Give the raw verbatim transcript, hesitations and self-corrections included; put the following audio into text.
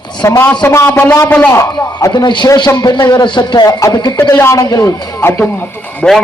സമാസമാ ബലാബല. അതിനുശേഷം പിന്നെ ഒരു സെറ്റ് അത് കിട്ടുകയാണെങ്കിൽ അതും.